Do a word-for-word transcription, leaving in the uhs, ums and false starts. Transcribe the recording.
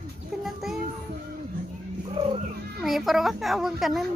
Pinatay mo. May parwa ka abang kanan.